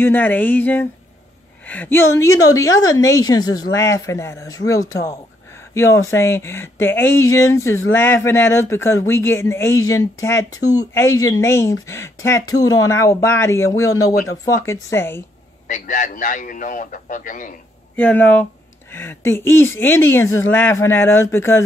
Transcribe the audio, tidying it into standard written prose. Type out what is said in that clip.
You're not Asian? You know, the other nations is laughing at us, real talk. You know what I'm saying? The Asians is laughing at us because we getting Asian names tattooed on our body and we don't know what the fuck it say. Exactly. Now you know what the fuck it means. You know? The East Indians is laughing at us because